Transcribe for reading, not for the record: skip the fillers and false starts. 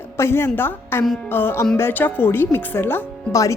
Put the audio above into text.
पहिल्यांदा आंब्याच्या फोडी मिक्सरला बारीक.